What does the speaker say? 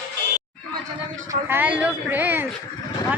Hello friends.